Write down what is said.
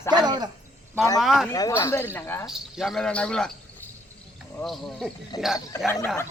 கேளு அவரை. மாமா. உன் பேர் என்னங்க? என் மேல நகுல. ஓஹோ. என்ன, என்ன?